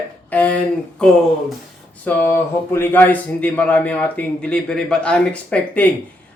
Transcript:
And cold. So hopefully guys, hindi marami ang ating delivery, but I'm expecting.